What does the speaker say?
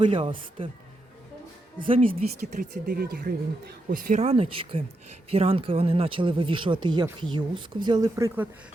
Хвилясте. Замість 239 гривень. Ось фіраночки. Фіранки вони почали вивішувати як юск, взяли приклад.